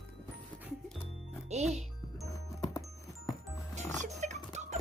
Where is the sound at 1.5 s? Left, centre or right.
Right.